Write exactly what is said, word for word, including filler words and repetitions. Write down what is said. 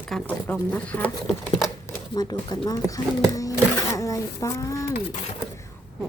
การอบรมนะคะ มาดูกันว่าข้างในมีอะไรบ้าง